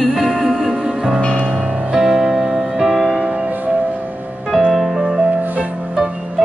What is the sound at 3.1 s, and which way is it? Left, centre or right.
Music, right.